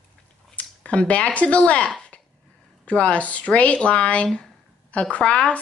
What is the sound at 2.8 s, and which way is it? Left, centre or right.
A woman's voice, left.